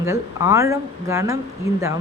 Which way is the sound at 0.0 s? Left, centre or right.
Centre.